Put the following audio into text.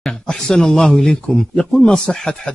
أحسن الله إليكم. يقول: ما صحة